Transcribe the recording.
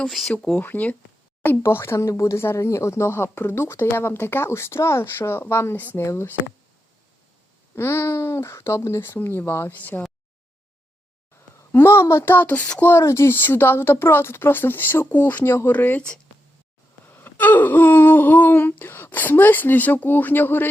Всю кухню. Дай Бог, там не буде зараз ні одного продукту, я вам таке устрою, що вам не снилося. Хто б не сумнівався. Мама, тато, скоро йдіть сюди, тут просто вся кухня горить. В смислі вся кухня горить?